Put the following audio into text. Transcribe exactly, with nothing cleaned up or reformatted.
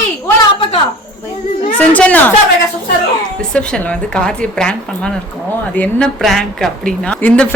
சிஞ்சனா ரிசப்ஷனில் வந்து கார்த்தியை ப்ராங்க் பண்ணலான்னு இருக்கோம். அது என்ன ப்ராங்க் அப்படின்னா, இந்த.